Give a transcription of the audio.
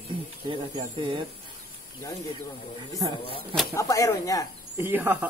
Tit, hati-hati. Jangan gitu, Bang. Apa errornya? Iya.